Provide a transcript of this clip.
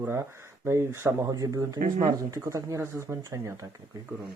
No i w samochodzie byłem, to nie zmarzłem, tylko tak nieraz ze zmęczenia, tak jakoś gorąco.